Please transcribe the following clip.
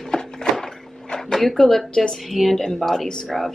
Eucalyptus hand and body scrub.